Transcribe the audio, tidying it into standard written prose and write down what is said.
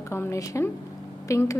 Combination pink.